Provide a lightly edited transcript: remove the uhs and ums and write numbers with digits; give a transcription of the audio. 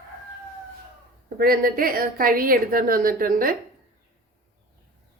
അപ്പോഴെന്നിട്ട് കഴുകി എടുത്തോണ്ട് വന്നിട്ടുണ്ട്.